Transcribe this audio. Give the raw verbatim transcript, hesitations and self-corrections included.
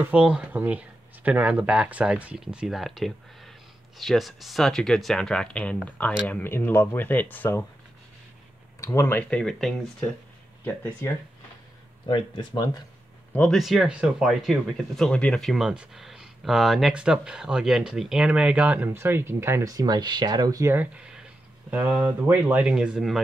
Let me spin around the back side so you can see that too. It's just such a good soundtrack, and I am in love with it, so one of my favorite things to get this year, or this month. Well, this year so far too, because it's only been a few months. Uh, next up, I'll get into the anime I got, and I'm sorry you can kind of see my shadow here. Uh, the way lighting is in my